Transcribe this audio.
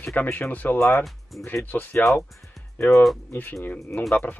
Ficar mexendo no celular, rede social, enfim, não dá pra